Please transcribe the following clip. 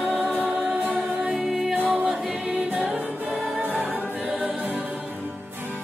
Over hele verden.